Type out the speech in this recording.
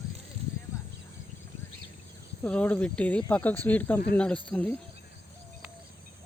Road bit ఇది. పక్కకు sweet company నడుస్తుంది.